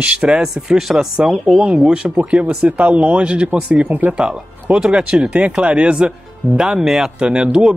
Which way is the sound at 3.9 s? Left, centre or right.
Right.